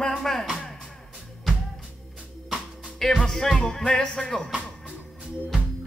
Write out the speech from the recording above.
My mind every single place I go.